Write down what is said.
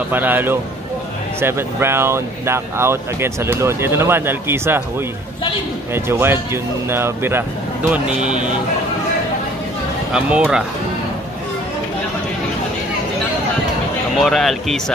Panalo. 7th round knockout against Salulod. Ito naman, Alquiza. Uy, medyo wild yung bira doon ni Amora. Amora Alquiza.